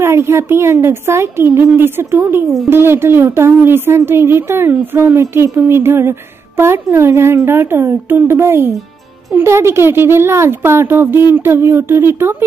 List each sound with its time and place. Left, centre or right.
0.0 s speech: right